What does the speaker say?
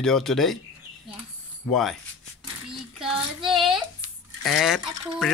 Video today? Yes. Why? Because it's April.